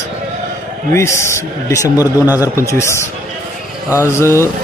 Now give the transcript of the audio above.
20 डिसेंबर 2025. आज.